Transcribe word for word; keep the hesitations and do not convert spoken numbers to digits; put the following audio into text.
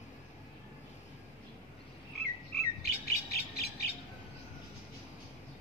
(no speech)